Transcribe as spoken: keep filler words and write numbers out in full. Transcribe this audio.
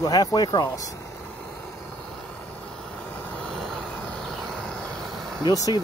Go halfway across. You'll see.